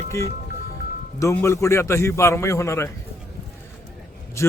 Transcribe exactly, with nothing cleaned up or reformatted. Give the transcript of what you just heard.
की डोंबलकोडी आता ही बारमाही होणार आहे.